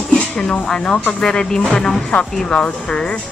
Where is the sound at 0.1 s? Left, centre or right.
Centre.